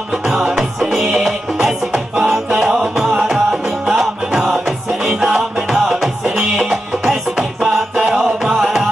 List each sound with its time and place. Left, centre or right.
0.3 s music: centre
5.0 s music: centre